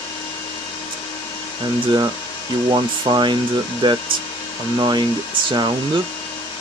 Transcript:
And you won't find that annoying sound.